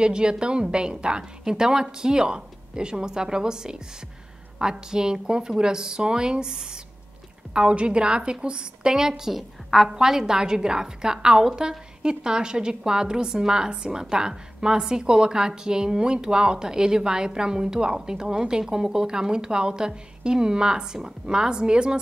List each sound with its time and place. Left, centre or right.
0.0 s a woman's voice: centre